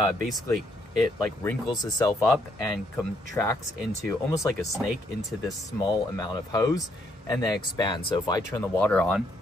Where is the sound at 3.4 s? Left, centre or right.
Centre.